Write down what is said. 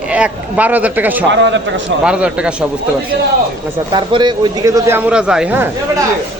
12,000 টাকা শ। 12,000 টাকা শ। 12,000 টাকা শ, বুঝতে পারছি। আচ্ছা, তারপরে ওইদিকে যদি আমরা যাই, হ্যাঁ।